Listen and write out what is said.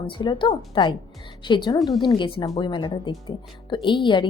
ছিল তো তাই সেজন্য দুদিন গেছিলাম বইমেলাটা দেখতে। তো এই ইয়ারিং।